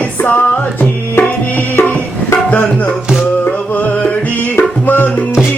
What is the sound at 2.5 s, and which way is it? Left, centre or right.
Music, left.